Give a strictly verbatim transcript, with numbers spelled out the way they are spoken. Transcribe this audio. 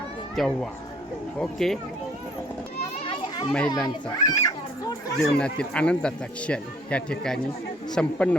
तेव्हा. ओके, महिलांचा जीवनातील आनंदाचा क्षण या ठिकाणी संपन्न.